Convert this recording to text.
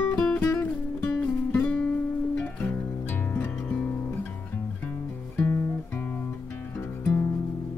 (no speech)